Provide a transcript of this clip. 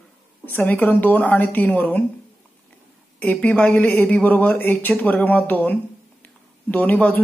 समीकरण 2 आणि 3 वरून AP भागिले AB बरोबर 1 छेद वर्गमुळात 2, दोन्ही बाजू.